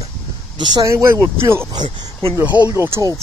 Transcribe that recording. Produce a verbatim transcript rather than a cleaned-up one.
The same way with Philip, when the Holy Ghost told